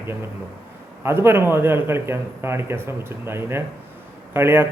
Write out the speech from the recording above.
പറ്റുള്ളൂ. അത് പരമാവധി ആൾ കാണിക്കാൻ ശ്രമിച്ചിട്ടുണ്ട്. അതിനെ കളിയാക്കാൻ.